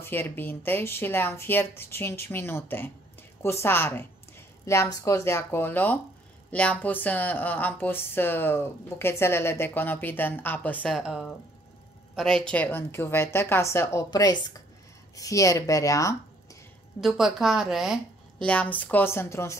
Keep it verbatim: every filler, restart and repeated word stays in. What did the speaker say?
Fierbinte și le-am fiert cinci minute cu sare. Le-am scos de acolo, le-am pus, am pus buchețelele de conopidă în apă să, rece în chiuvetă ca să opresc fierberea, după care le-am scos într-un